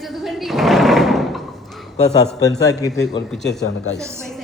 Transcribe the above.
ഇപ്പൊ സസ്പെൻസ് ആക്കിയിട്ട് ഒളിപ്പിച്ച് വെച്ചാണ് ഗൈസ്.